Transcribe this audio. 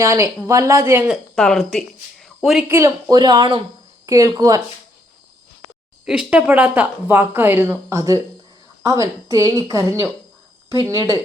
വല്ലാതെ അങ്ങ് തളർത്തി. ഒരിക്കലും ഒരാണും കേൾക്കുവാൻ ഇഷ്ടപ്പെടാത്ത വാക്കായിരുന്നു അത്. അവൻ തേങ്ങിക്കരഞ്ഞു. പിന്നീട്.